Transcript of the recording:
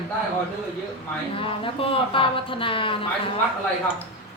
ได้ออเดอร์เยอะไหม แล้วก็ป้าวัฒนา หมายถึง นะคะ วัดอะไรครับ